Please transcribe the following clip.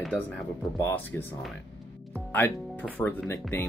It doesn't have a proboscis on it. I prefer the nickname